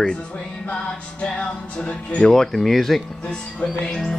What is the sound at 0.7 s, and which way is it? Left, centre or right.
Music, left.